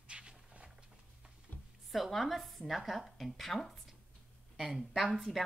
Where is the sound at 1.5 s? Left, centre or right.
Left.